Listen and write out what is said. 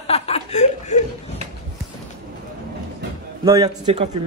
No, you have to take off your